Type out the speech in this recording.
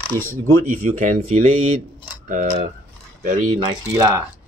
It's good if you can fillet it very nicely lah.